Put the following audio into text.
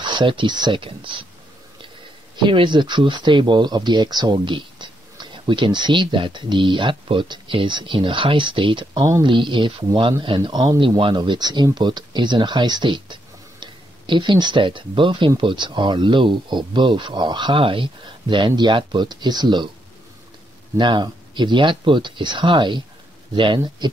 30 seconds. Here is the truth table of the XOR gate. We can see that the output is in a high state only if one and only one of its input is in a high state. If instead both inputs are low or both are high, then the output is low. Now, if the output is high, then it